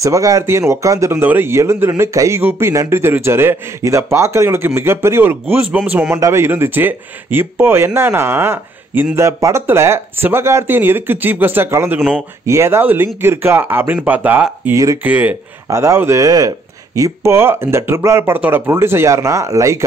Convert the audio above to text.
சிவகார்த்திகேயன் உட்கார்ந்துட்டு இருந்தவர் எழுந்து நின்று கைகூப்பி நன்றி தெரிவிச்சாரு. இதை பார்க்குறவங்களுக்கு மிகப்பெரிய ஒரு கூஸ் பம்ப்ஸ் மொமெண்டாவே இருந்துச்சு. இப்போ என்னன்னா, இந்த படத்தில் சிவகார்த்திகேயன் எதுக்கு சீஃப் கெஸ்டாக கலந்துக்கணும், ஏதாவது லிங்க் இருக்கா அப்படின்னு பார்த்தா இருக்கு. அதாவது இப்போ இந்த ட்ரிபிள் ஆர் படத்தோட ப்ரொடியூசர் யாருன்னா லைக்கா.